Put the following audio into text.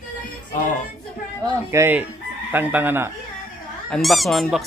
Oh. Kay tangtang na. Unbox mo, unbox.